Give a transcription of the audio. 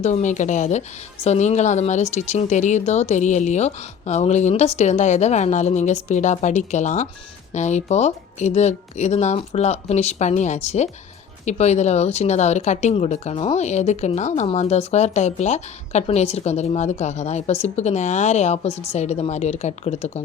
எதுவுமே கிடையாது. ஸோ நீங்களும் அது மாதிரி ஸ்டிச்சிங் தெரியுதோ தெரியலையோ, உங்களுக்கு இன்ட்ரெஸ்ட் இருந்தால் எதை வேணாலும் நீங்கள் ஸ்பீடாக படிக்கலாம். இப்போது இது நான் ஃபுல்லாக ஃபினிஷ் பண்ணியாச்சு. இப்போ இதில் சின்னதாக ஒரு கட்டிங் கொடுக்கணும். எதுக்குன்னா நம்ம அந்த ஸ்கொயர் டைப்பில் கட் பண்ணி வச்சுருக்கோம் தெரியுமா, அதுக்காக தான். இப்போ சிப்புக்கு நேரே ஆப்போசிட் சைடு இது மாதிரி ஒரு கட் கொடுத்துக்கோங்க.